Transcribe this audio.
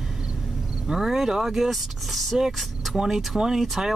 Alright, August 6th, 2020, Tyler.